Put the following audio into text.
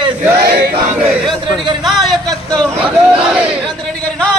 రేవంత్ రెడ్డి గారి నాయకత్వం, రేవంత్ రెడ్డి గారి.